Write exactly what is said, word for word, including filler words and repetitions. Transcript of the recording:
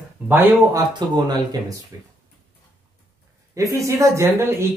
bioorthogonal chemistry. If you see the general